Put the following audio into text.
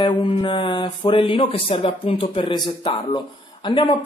Un forellino che serve appunto per resettarlo. Andiamo a